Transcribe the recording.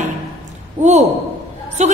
ઉ. શું?